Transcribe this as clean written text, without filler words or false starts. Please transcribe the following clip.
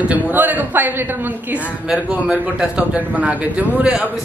वो देखो 5 litre monkeys. मेरे को टेस्ट ऑब्जेक्ट बना के जमूरे अब।